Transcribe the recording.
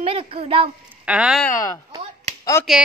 Mới được cử động. À, ok.